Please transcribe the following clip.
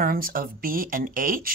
Terms of B and H.